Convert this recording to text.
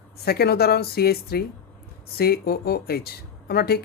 Second উদাহরণ CH3COOH। আমরা ঠিক